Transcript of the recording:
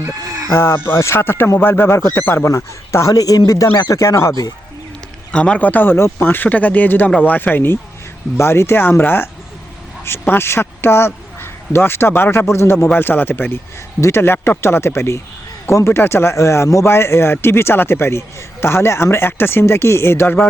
7-8টা mobile ব্যবহার করতে পারবো না। তাহলে এমবির দাম এত কেন হবে? আমার কথা হলো, 500 টাকা দিয়ে যদি আমরা ওয়াইফাই নিই, বাড়িতে আমরা 5-7টা, 10টা, 12টা পর্যন্ত মোবাইল চালাতে পারি, দুইটা ল্যাপটপ চালাতে পারি, computer mobile, TV চালাতে পারি। তাহলে আমরা একটা সিম দিয়ে কি এই 10-12